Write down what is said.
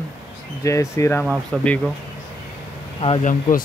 जय श्री राम आप सभी को। आज हमको।